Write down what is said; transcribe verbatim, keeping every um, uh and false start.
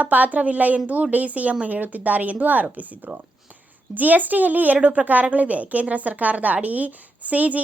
ಪಾತ್ರವಿಲ್ಲ ಎಂದು ಡಿಸಿಎಂ ಹೇಳುತ್ತಿದ್ದಾರೆ ಎಂದು ಆರೋಪಿಸಿದರು. ಜಿಎಸ್ಟಿಯಲ್ಲಿ ಎರಡು ಪ್ರಕಾರಗಳಿವೆ. ಕೇಂದ್ರ ಸರ್ಕಾರದ ಅಡಿ ಸಿಜಿ.